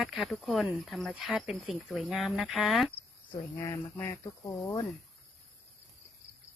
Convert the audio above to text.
ค่ะทุกคนธรรมชาติเป็นสิ่งสวยงามนะคะ สวยงามมากๆทุกคน